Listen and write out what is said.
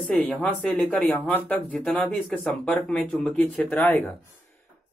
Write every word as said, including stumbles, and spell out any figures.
यहां से लेकर यहां तक जितना भी इसके संपर्क में चुंबकीय क्षेत्र आएगा।